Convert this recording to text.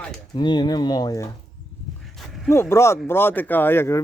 Ні, немає. Ну, брат, братика, а як же?